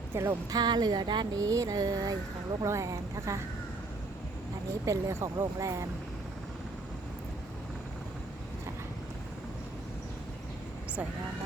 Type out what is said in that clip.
จะลงท่าเรือด้านนี้เลยของโรงแรมนะคะ อันนี้เป็นเรือของโรงแรม ค่ะ สวยงาม